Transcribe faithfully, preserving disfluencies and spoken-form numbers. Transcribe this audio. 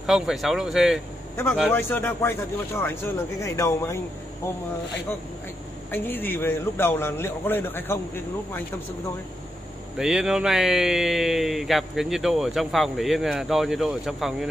không phẩy sáu độ C. Thế mặc dù anh Sơn đang quay thật nhưng mà cho hỏi anh Sơn là cái ngày đầu mà anh hôm anh có anh, anh nghĩ gì về lúc đầu là liệu có lên được hay không, cái lúc mà anh tâm sự với tôi ấy. Để Yên hôm nay gặp cái nhiệt độ ở trong phòng, để Yên đo nhiệt độ ở trong phòng như